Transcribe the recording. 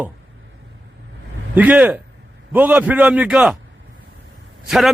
이게 뭐가 필요합니까? 사람.